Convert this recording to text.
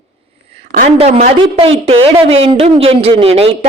அந்த மதிப்பை தேட வேண்டும் என்று நினைத்தால்.